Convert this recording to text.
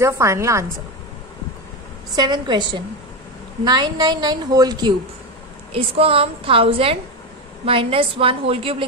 Your final answer. Seventh question, 999 whole cube, इसको हम 1000 minus 1 whole cube.